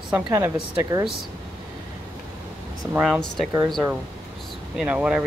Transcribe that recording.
Some kind of a stickers, some round stickers, or you know, whatever.